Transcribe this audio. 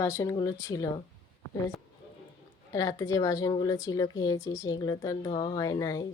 বাসনগুলো ছিল, রাতে যে বাসনগুলো ছিল খেয়েছি, সেগুলো তো আর ধোয়া হয় নাই।